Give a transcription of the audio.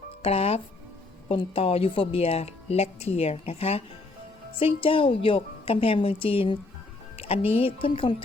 กราฟ ปนตอยูโฟเบียแลคเทียนะคะ ซึ่งเจ้าหยกกำแพงเมืองจีน อันนี้ต้นคน